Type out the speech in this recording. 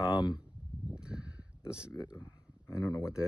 This, I don't know what that